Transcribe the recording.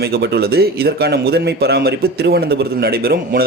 அமைக்கப்பட்டுள்ளது. இதற்கான முதன்மை பராமரிப்பு திருவனந்தபுரத்தில் நடைபெறும்.